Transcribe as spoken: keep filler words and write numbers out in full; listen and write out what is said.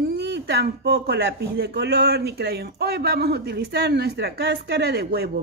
Ni tampoco lápiz de color, ni crayón. Hoy vamos a utilizar nuestra cáscara de huevo.